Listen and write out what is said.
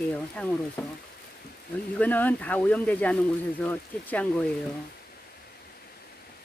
향으로서. 이거는 다 오염되지 않은 곳에서 채취한 거예요.